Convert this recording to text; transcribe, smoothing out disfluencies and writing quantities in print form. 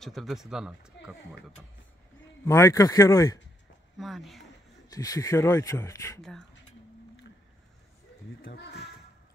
40 dana, kako mu je do danas. Majka heroj. Mani. Ti si heroj, čoveče. Da. I tako ti.